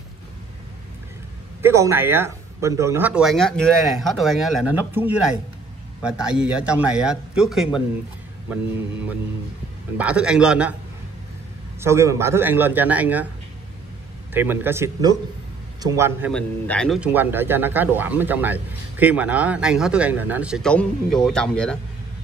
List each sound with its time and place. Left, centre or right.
1.6 s a man's voice: centre
11.8 s speech: centre
14.3 s speech: centre
16.3 s a man's voice: centre